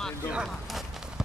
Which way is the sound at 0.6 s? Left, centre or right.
Centre.